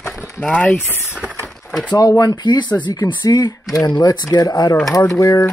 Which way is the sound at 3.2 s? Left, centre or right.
Left.